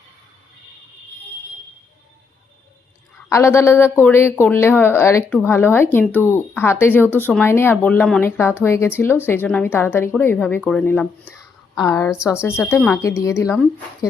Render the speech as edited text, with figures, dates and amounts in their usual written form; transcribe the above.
আলাদা আলাদা করে করলে আর একটু ভালো হয়, কিন্তু হাতে যেহেতু সময় নেই আর বললাম অনেক রাত হয়ে গেছিলো, সেই জন্য আমি তাড়াতাড়ি করে এইভাবেই করে নিলাম। আর সসের সাথে মাকে দিয়ে দিলাম।